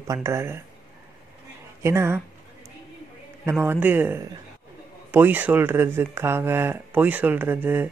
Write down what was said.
பண்ணுறாரு. ஏன்னா நம்ம வந்து பொய் சொல்கிறதுக்காக பொய் சொல்கிறது.